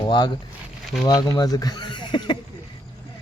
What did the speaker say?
वाघ वाघ माझं.